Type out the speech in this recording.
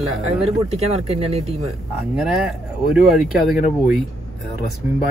ഇവര് പൊട്ടിക്കാൻ നടക്കുന്നതാണ് ഈ ടീം. അങ്ങനെ ഒരു വഴിക്ക് അതിങ്ങനെ പോയി. റസ്മിൻ.